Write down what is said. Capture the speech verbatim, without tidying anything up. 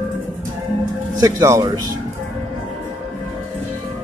Six dollars.